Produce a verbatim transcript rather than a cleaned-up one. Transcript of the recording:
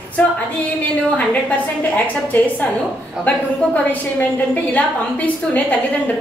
So అది నేను hundred percent accept చేస్తాను. బట్ ఇంకొక విషయం ఏంటంటే ఇలా పంపిస్తూనే తల్లిదండ్రులు.